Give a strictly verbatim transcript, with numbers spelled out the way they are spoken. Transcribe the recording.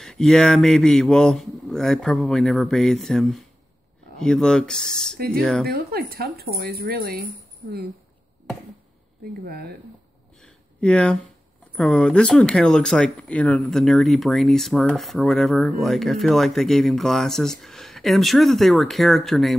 Yeah, maybe. Well, I probably never bathed him. He looks... They do. Yeah. They look like tub toys, really. When you think about it. Yeah, probably. This one kind of looks like, you know, the nerdy, brainy Smurf or whatever. Mm-hmm. Like, I feel like they gave him glasses. And I'm sure that they were character names.